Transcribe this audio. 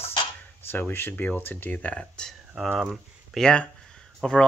So we should be able to do that. But yeah, overall,